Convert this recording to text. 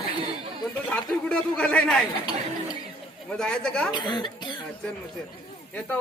पण तो जातोय कुठं? तू गेलाय नाही. मग जायचं का? हा, चल मग चल येतो.